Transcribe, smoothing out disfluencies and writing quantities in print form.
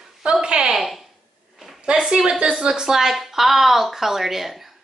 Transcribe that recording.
Okay, let's see what this looks like all colored in.